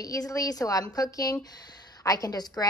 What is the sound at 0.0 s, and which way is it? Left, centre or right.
A woman's voice, left.